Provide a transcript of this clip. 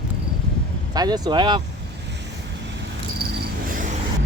ไซส์สวยๆครับ